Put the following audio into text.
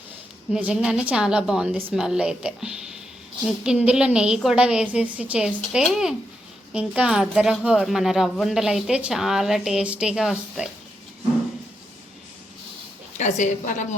నిజంగానే చాలా బాగుంది స్మెల్ అయితే. ఇంక ఇందులో నెయ్యి కూడా వేసేసి చేస్తే ఇంకా అదరహో మన రవ్వుండలు అయితే చాలా టేస్టీగా వస్తాయి. కాసేపు అలా.